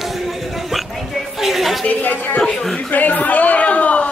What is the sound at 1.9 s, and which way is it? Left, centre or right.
Speech, left.